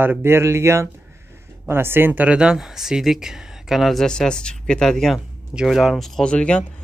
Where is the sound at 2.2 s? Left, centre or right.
Centre.